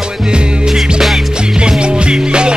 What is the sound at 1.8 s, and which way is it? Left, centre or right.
Music, right.